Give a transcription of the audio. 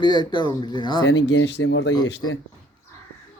Bir tamam bizim ha. Senin gençliğin orada geçti.